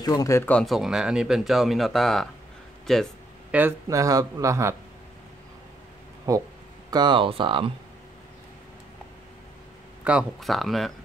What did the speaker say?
ช่วง test ก่อนส่งนะ อันนี้เป็นเจ้า Minolta 7S นะครับ รหัส 693 963 นะ